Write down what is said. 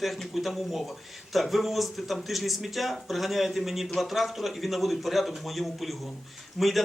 Техніку і там умова. Так, ви вивозите там тиждень сміття, приганяєте мені два трактора, і він наводить порядок в моєму полігону. Ми йдемо.